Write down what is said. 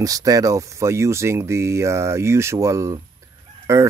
Instead of using the usual earth.